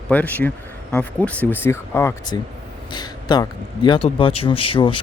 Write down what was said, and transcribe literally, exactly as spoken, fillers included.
Перші в курсі усіх акцій. Так, я тут бачу, що